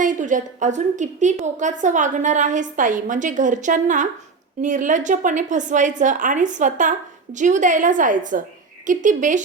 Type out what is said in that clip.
नाही तुझ्यात. अजून किती टोकाचं वागणार आहेस ताई? म्हणजे घरच्यांना निर्लज्जपणे फसवायचं आणि स्वतः जीव द्यायला जायचं. किती.